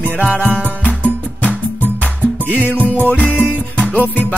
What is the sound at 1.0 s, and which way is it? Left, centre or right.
Music, left.